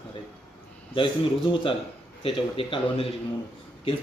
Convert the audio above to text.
आहे. ज्यावेळेस तुम्ही रुजू होचाल त्याच्यावरती एक कालवा निरीक्षक म्हणून.